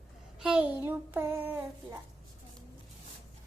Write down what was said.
Hei, lupa pula.